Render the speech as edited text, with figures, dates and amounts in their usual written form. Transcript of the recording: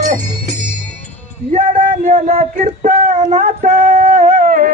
येडा नेलं कीर्तनात.